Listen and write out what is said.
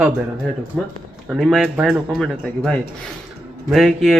Barrel હે ટૂંકમાં. અને એમાં એક ભાઈનો કમેન્ટ હતો કે ભાઈ, મેં કે.